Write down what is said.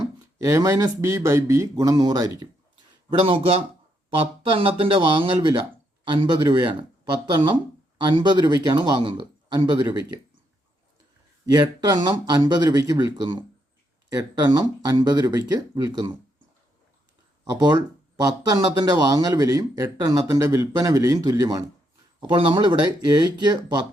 A minus B by B ഗുണം 100 ആയിരിക്കും. ഇവിടെ നോക്കുക, 10 എണ്ണത്തിന്റെ വാങ്ങൽ വില 50 രൂപയാണ്. 10 എണ്ണം 50 രൂപയ്ക്കാണ് വാങ്ങുന്നത്, 50 രൂപയ്ക്ക്. എട്ടെണ്ണം 50 രൂപയ്ക്ക് വിൽക്കുന്നു. എട്ടെണ്ണം 50 രൂപയ്ക്ക് വിൽക്കുന്നു. അപ്പോൾ 10 എണ്ണത്തിന്റെ വാങ്ങൽ വിലയും എട്ടെണ്ണത്തിന്റെ വിൽപ്പന വിലയും തുല്യമാണ്. അപ്പോൾ നമ്മളിവിടെ എയ്ക്ക് 10.